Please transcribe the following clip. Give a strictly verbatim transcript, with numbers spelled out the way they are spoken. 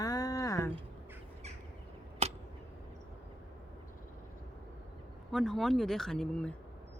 ฮ้อนๆอยู่เด้อค่ะนี่เบิ่งแหม